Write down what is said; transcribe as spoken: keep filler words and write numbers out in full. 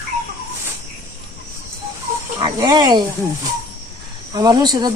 আগে আমার শ্বশুরের।